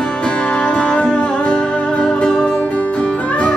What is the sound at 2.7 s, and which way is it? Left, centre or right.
Music, left.